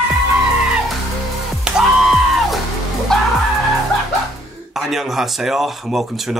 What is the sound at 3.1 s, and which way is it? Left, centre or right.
Vehicle, centre.